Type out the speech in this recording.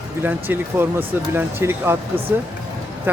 Bülent Çelik forması, Bülent Çelik atkısı.